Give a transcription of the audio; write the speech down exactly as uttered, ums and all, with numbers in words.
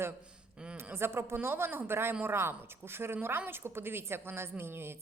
М, запропонованого обираємо рамочку. Ширину рамочку, подивіться, як вона змінюється.